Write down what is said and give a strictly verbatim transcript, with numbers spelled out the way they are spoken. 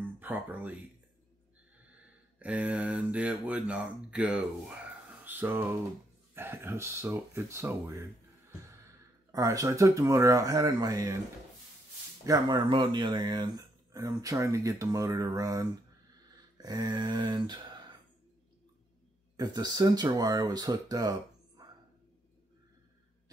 Properly, and it would not go. So it was so it's so weird. All right, so I took the motor out, had it in my hand, got my remote in the other hand, and I'm trying to get the motor to run. And if the sensor wire was hooked up,